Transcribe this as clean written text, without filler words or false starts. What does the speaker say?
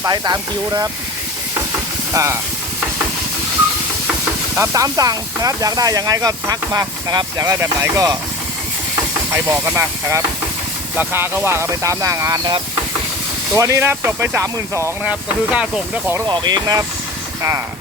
ไปตามคิวนะครับ ตามสั่งนะครับ อยากได้ยังไงก็ทักมานะครับ อยากได้แบบไหนก็ ไปบอกกันมานะครับ ราคาก็ว่ากันไปตามหน้างานนะครับ ตัวนี้นะครับจบไป32,000นะครับ ก็คือค่าส่งเจ้าของต้องออกเองนะครับ